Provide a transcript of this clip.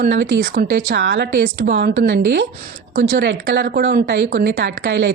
ఉన్నవి తీసుకుంటే చాలా టేస్ట్ బాగుంటుందండి. కొంచెం రెడ్ కలర్ కూడా ఉంటాయి కొన్ని తాటికాయలు.